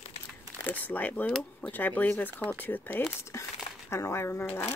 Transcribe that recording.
This light blue, which I believe is called toothpaste. I don't know why I remember that.